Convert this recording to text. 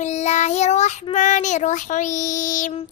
الله الرحمن الرحيم.